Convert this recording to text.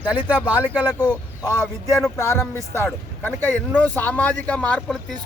దళిత బాలికలకు విద్యను ప్రారంభిస్తాడు. కనుక ఎన్నో సామాజిక మార్పులు.